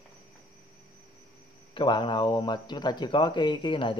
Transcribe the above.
Các bạn nào mà chúng ta chưa có cái này.